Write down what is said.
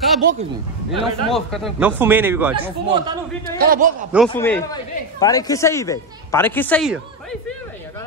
Cala a boca, Júnior. Ele não fumou, fica tranquilo. Não fumei, né, bigode? Não fumou, tá no vídeo aí. Cala a boca, rapaz. Não fumei. Para com isso aí, velho. Para com isso aí. Vai ver, velho.